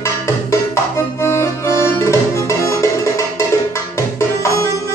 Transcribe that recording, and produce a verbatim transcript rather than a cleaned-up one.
(no speech)